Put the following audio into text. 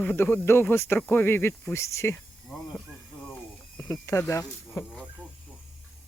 В довгостроковій відпустці. Главное, що здорово. Та да. Выздоровел, а то все.